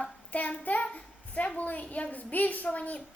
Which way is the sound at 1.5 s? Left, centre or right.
Left.